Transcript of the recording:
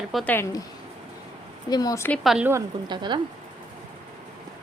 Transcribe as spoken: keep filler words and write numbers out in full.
సరిపోతాయండి. ఇది మోస్ట్లీ పళ్ళు అనుకుంటా కదా.